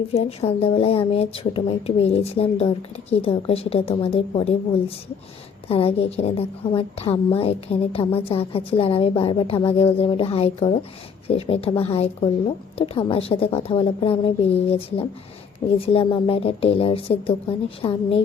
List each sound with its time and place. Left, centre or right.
0.1 s a woman's voice: left
5.6 s a woman's voice: left